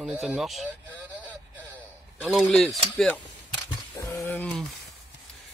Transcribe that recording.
En état de marche. En anglais, super.